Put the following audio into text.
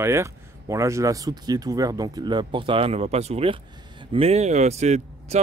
Arrière. Bon là j'ai la soute qui est ouverte, donc la porte arrière ne va pas s'ouvrir. Mais c'est ça.